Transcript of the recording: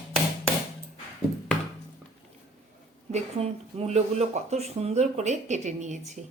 দেখুন মূলোগুলো কত সুন্দর করে কেটে নিয়েছি।